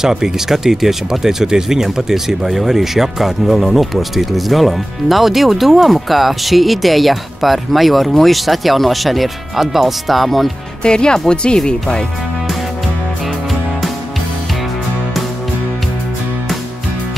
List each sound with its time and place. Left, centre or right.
0.0 s speech: centre
10.8 s speech: left